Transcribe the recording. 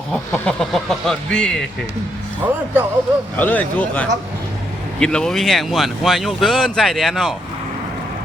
นี่ เอาเลยเจ้าเอาเลย เอาเลยจุกกัน กินแล้วบ่มีแห้งม่วนห้วยยกเดินใส่แดนเฮา